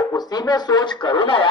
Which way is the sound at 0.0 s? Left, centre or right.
Centre.